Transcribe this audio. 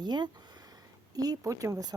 Є. І потім висаджую.